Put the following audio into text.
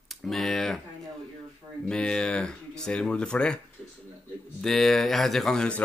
Med seriemorder for det. Det kan høres